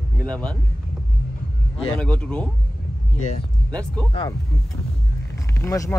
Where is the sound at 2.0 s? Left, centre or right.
Centre.